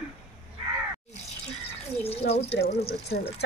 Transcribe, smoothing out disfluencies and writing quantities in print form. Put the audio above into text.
நான் ஊத்துறேன், ஒன்றும் பிரச்சனை இல்லை.